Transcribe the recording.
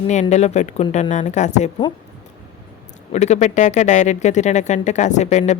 ఎండలో పెట్టుకుంటున్నాను కాసేపు. ఉడకబెట్టాక డైరెక్ట్గా తినడం కంటే కాసేపు ఎండ.